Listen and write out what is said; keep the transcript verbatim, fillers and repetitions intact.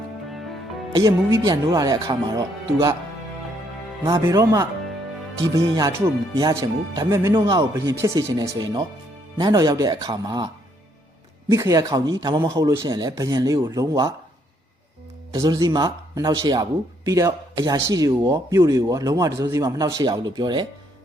အရက်မူးပြီးပြန်နိုးလာတဲ့အခါမှာတော့သူကငါဘယ်တော့မှဒီဘုရင်ရာထူးကိုမရချင်ဘူး။ဒါပေမဲ့မင်းတို့ငါ့ကိုဘုရင်ဖြစ်စေချင်တယ်ဆိုရင်တော့နန်းတော်ရောက်တဲ့အခါမှာမိခရခေါင်ကြီးဒါမှမဟုတ်လို့ရှိရင်လည်းဘုရင်လေးကိုလုံးဝတစုံစီမှမနှောက်ယှက်ရဘူး။ပြီးတော့အရာရှိတွေကိုရောမြို့တွေကိုရောလုံးဝတစုံစီမှမနှောက်ယှက်ရဘူးလို့ပြောတယ်။